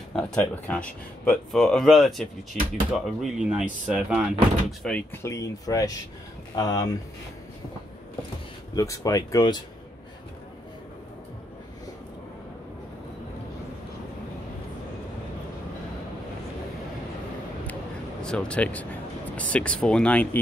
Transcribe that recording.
That type of cash. But for a relatively cheap, you've got a really nice van here. It looks very clean, fresh, looks quite good. So it takes 649